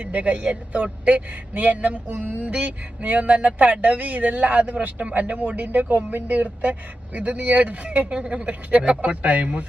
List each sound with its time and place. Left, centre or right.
0.0 s speech: right
2.0 s music: right
2.4 s speech: right